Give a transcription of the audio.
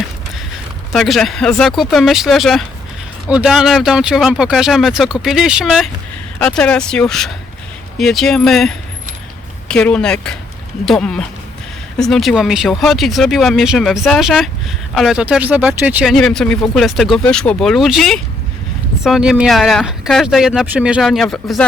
Także zakupy myślę, że udane. W domciu Wam pokażemy, co kupiliśmy. A teraz już jedziemy kierunek dom. Znudziło mi się chodzić. Zrobiłam mierzymy w Zarze, ale to też zobaczycie. Nie wiem, co mi w ogóle z tego wyszło, bo ludzi co niemiara. Każda jedna przymierzalnia w Zarze.